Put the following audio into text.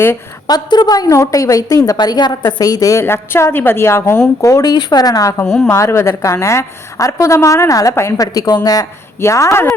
10 ரூபாய் நோட்டை வைத்து இந்த பரிகாரத்தை செய்து லட்சாதிபதியாகவும் கோடீஸ்வரனாகவும் மாறுவதற்கான அற்புதமான நாளை பயன்படுத்திக்கோங்க. யாரெல்லாம்